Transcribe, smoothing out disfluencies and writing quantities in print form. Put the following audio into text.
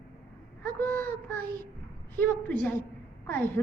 अगं बाई, ही बघ तुझी आई काय.